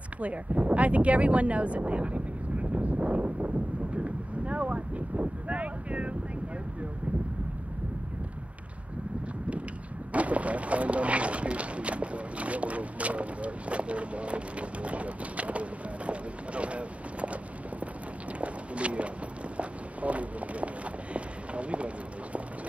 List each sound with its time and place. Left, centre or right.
0.2 s speech: right
10.1 s speech: right
18.4 s a sound: right
19.5 s run: right